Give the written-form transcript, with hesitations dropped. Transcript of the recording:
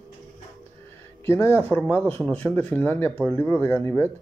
Quien haya formado su noción de Finlandia por el libro de Ganivet.